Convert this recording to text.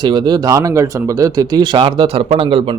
செய்வது, தானங்கள் சொல்வது, திதி சார்ந்த தர்ப்பணங்கள்.